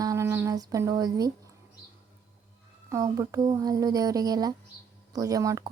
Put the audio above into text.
ನಾನು ನನ್ನ ಹಸ್ಬೆಂಡ್ ಹೋದ್ವಿ. ಹೋಗ್ಬಿಟ್ಟು ಅಲ್ಲೂ ದೇವರಿಗೆಲ್ಲ ಪೂಜೆ ಮಾಡ್ಕೊಂಡು.